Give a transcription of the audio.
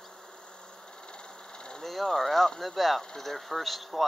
And they are out and about for their first flight.